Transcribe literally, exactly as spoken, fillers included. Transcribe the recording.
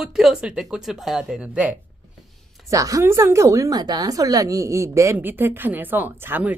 꽃 피었을 때 꽃을 봐야 되는데, 자, 항상 겨울마다 설란이 이 맨 밑에 칸에서 잠을